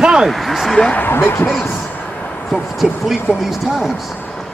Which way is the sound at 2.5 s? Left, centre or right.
Centre.